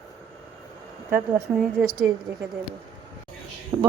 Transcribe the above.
এটা 10 মিনিট রেস্টে রেখে দেবো।